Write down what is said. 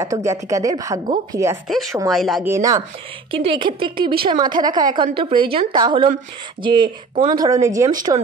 জাতক জাতিকাদের ভাগ্য ফিরে আসতে সময় লাগে না। কিন্তু এক্ষেত্রে একটি বিষয় মাথায় রাখা একান্ত প্রয়োজন, তা হলো যে কোনো ধরনের জেমস্টোন।